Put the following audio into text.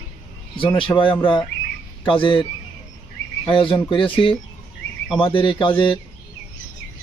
জনসেবায় আমরা কাজের আয়োজন করেছি। আমাদের এই কাজের।